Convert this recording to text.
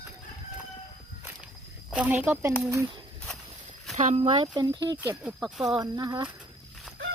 ตรงนี้ก็เป็น ทำไว้เป็นที่เก็บอุปกรณ์นะคะ